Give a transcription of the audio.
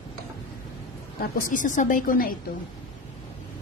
Tapos isasabay ko na ito.